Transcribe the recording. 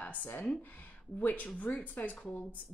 Person, which routes those calls.